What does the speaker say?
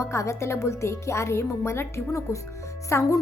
काव्या त्याला बोलते की अरे मग मनात ठेवू नकोस, सांगून.